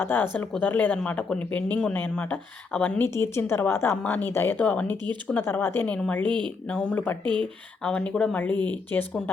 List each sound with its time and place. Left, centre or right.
0.0 s speech: left
3.0 s a woman's voice: left
4.6 s speech: centre
5.4 s speech: left
5.8 s speech: centre
6.2 s speech: right
6.7 s speech: centre